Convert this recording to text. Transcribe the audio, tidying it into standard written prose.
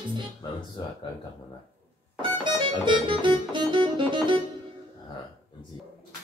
Ma mente so kakra nka ho na. Ɔga nti. Aha, nti.